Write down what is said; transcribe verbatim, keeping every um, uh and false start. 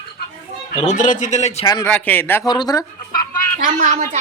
रुद्राची तर लय छान राखी आहे, दाखव रुद्र. मामाच्या.